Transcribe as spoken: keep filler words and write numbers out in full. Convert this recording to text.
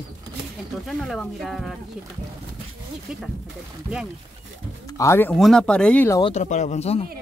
Entonces no le vamos a ir a dar a la bichita chiquita, del cumpleaños. Ah, bien, una para ella y la otra para la manzana.